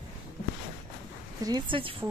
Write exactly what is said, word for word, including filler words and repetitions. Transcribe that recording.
тридцать фунтов.